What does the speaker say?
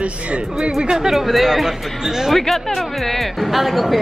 We got that over there. We got that over there. I like a